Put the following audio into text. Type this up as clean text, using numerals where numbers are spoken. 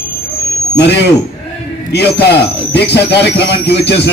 మరియు ఈ యొక్క దీక్షా కార్యక్రమానికి వచ్చేసిన.